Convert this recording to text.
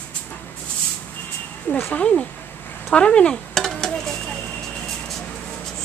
ଦେଖା ହେଇନି? ଥରେ ବି ନାହିଁ?